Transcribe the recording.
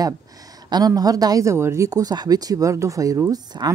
أنا النهارده عايزه اوريكم صاحبتي برضو فيروز.